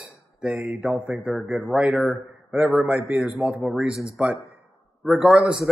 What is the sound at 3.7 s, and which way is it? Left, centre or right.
Speech, centre.